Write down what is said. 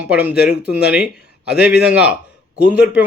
పంపడం జరుగుతుందని, అదేవిధంగా కుందుర్పి.